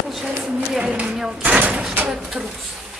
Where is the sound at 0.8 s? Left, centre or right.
Centre.